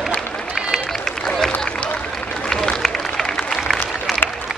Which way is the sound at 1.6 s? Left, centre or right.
Left.